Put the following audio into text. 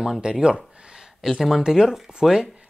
Anterior. El tema anterior fue